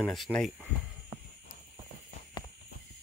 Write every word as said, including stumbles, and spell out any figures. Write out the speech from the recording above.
A snake.